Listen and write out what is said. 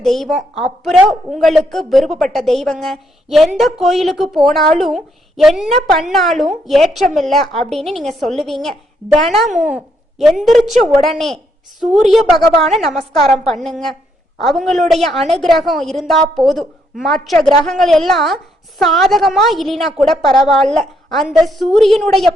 தெய்வம், அப்புறம் உங்களுக்கு விருப்பப்பட்ட தெய்வங்க. எந்த கோயிலுக்கு போனாலும் என்ன பண்ணாலும் ஏற்றமில்லை அப்படின்னு நீங்க சொல்லுவீங்க. தினமும் எந்திரிச்ச உடனே சூரிய பகவான நமஸ்காரம் பண்ணுங்க. அவங்களுடைய அனுகிரகம் இருந்தா போதும். மற்ற கிரகங்கள் எல்லாம் சாதகமா இல்லைனா கூட பரவாயில்ல, அந்த சூரியனுடைய